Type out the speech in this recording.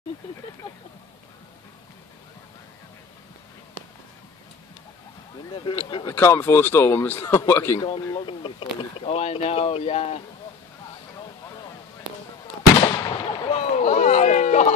The calm before the storm is not working. Oh, I know, yeah. Whoa!